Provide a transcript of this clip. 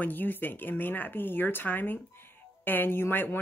When you think. It may not be your timing, and you might